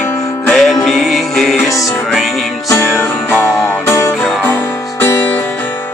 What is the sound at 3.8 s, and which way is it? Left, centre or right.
Music, left.